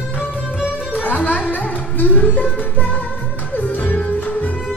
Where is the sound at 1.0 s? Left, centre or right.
Left.